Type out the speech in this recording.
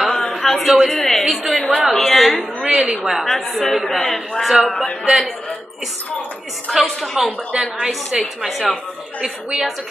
How's he doing? He's doing well. He's doing really well. That's so really well. Good. Wow. So, but then it's close to home. But then I say to myself, if we as a